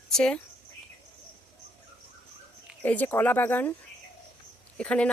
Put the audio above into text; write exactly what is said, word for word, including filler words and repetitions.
এই যে কলা বাগান এখানে।